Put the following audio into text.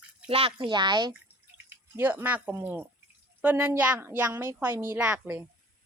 รากขยาย เยอะมากกว่าหมู่ ต้นนั้นยังไม่ค่อยมีรากเลย